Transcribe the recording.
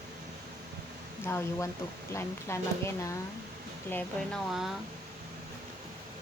Now you want to climb, climb again, ah. Clever now, ah.